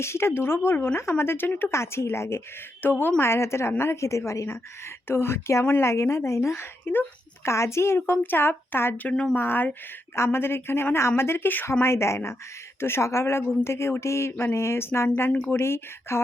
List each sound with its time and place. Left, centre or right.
0.0 s speech: left
1.7 s speech: left
2.8 s speech: left
3.2 s a woman's voice: left